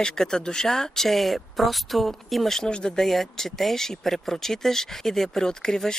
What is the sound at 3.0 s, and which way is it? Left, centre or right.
Speech, centre.